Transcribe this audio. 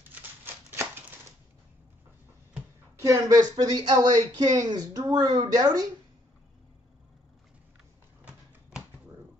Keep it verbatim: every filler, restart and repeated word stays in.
Canvas for the L A Kings, Drew Doughty. Drew